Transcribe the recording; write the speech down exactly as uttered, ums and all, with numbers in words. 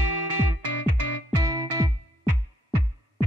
(no speech)